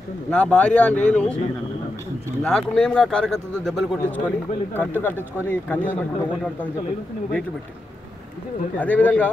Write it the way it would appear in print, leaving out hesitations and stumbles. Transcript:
నా భార్య నేను నాకు మేముగా కార్యకర్తలతో దెబ్బలు కొట్టించుకొని కట్టు కట్టించుకొని కన్నీళ్ళు పెట్టుకుని ఓట్లాడతామని చెప్పి డేట్లు పెట్టి, అదేవిధంగా.